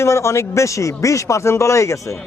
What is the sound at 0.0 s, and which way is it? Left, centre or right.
Speech, left.